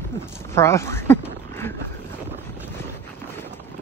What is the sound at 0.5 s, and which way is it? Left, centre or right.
Speech, centre.